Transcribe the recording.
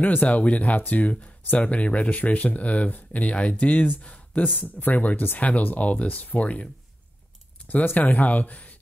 Notice how we didn't have to set up any registration of any IDs. This framework just handles all this for you. So that's kind of how